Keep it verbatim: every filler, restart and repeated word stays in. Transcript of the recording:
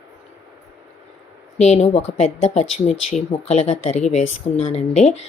నేను ఒక పెద్ద పచ్చిమిర్చి ముక్కలుగా తరిగి వేసుకున్నానండి.